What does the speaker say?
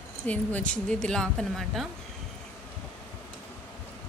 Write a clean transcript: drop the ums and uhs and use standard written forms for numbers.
దీనికి వచ్చింది ఇది లాక్ అనమాట.